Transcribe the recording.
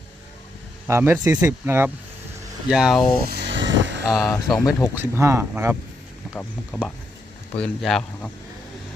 เมตร40นะครับ ยาว2เมตร65นะครับ กระบะ ปืนยาวนะครับ